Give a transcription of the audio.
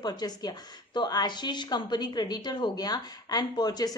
Purchase किया, तो आशीष company creditor हो गया एंड परचेसेस।